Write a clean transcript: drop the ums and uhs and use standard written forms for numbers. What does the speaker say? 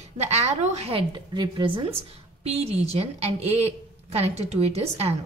The arrowhead represents P region and A connected to it is anode.